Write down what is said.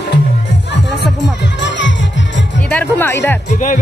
थोड़ा सा घुमा दो, इधर घुमा, इधर।